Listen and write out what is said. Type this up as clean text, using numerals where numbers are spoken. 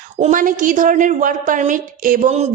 ওমানে কি ধরনের ওয়ার্ক পারমিট এবং